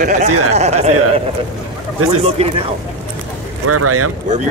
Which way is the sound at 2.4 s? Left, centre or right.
Right.